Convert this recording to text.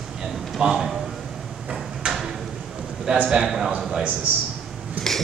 and bombing. But that's back when I was with ISIS.